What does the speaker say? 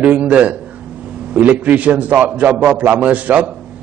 Doing the electrician's job or plumber's job.